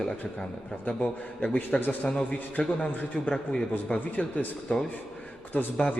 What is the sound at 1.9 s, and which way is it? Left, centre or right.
A man's voice, left.